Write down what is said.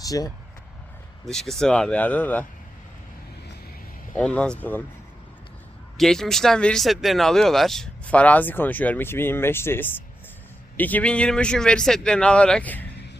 Dışkısı vardı yerde de. Ondan zıpladım. Geçmişten veri setlerini alıyorlar. Farazi konuşuyorum. 2025'teyiz. 2023'ün veri setlerini alarak.